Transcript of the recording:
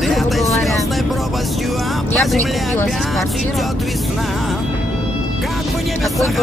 Грубо говоря, я бы не купила здесь квартиру. Какой бы